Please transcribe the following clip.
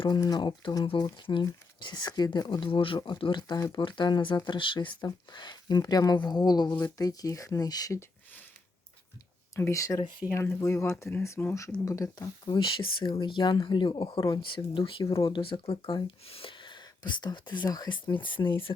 Дрони на оптовому волокні. Всі скиди одвожу, одвертаю, повертаю назад рашистам. Їм прямо в голову летить і їх нищить. Більше росіяни воювати не зможуть, буде так. Вищі сили, янголів, охоронців, духів роду закликаю. Поставте захист міцний.